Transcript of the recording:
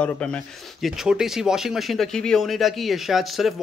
रुपये में। ये छोटी सी वॉशिंग मशीन रखी हुई है ओनिडा की, ये शायद सिर्फ